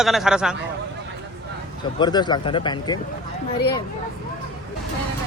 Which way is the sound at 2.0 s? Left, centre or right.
Centre.